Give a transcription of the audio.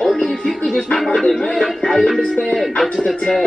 Only if you could just be my demand. I understand, but just a tad.